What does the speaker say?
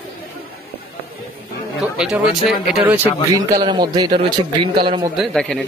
তো এটা রয়েছে গ্রিন কালারের মধ্যে, এটা রয়েছে গ্রিন কালারের মধ্যে। দেখেন।